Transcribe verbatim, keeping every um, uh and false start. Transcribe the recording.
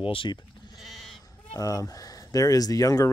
Wool sheep. Um, there is the younger.